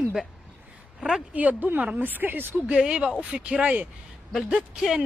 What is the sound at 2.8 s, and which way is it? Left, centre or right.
Speech, centre.